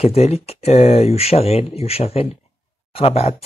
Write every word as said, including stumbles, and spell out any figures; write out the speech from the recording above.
كذلك يشغل يشغل أربعة.